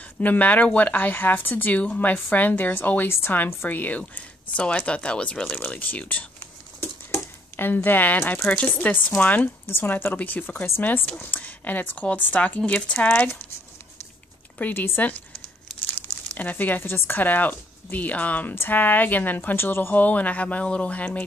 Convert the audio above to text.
No matter what I have to do, my friend, there's always time for you. So I thought that was really, really cute. And then I purchased this one. This one I thought would be cute for Christmas. And it's called Stocking Gift Tag. Pretty decent. And I figured I could just cut out the tag and then punch a little hole, and I have my own little handmade